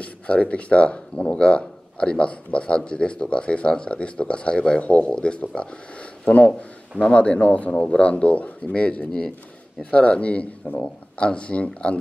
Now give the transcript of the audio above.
されてきたものがあります。産地ですとか生産者ですとか栽培方法ですとか、その今までのそのブランドイメージにさらにその安心安